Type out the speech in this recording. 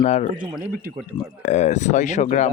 আপনার ওজন বানিয়ে বিক্রি করতে পারবে। 600 গ্রাম।